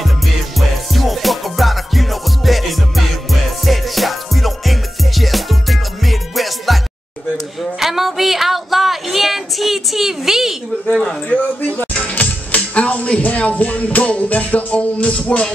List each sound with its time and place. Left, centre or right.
0.6 s music: centre
7.8 s music: centre
10.9 s a sound: centre
11.2 s music: left